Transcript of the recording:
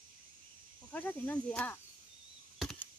Kuv khawb sab tim no ntxiv.